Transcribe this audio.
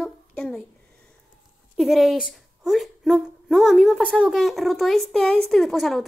Yendo ahí. Y diréis, no, no, a mí me ha pasado que he roto este a este y después al otro.